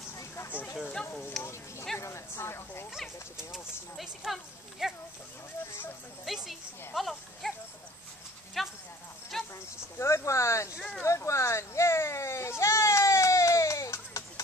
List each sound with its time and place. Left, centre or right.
1.4 s speech: left
4.0 s speech: centre
6.2 s speech: centre
8.6 s clip-clop: centre
9.3 s insect: centre
9.9 s speech: left
11.0 s sheep: left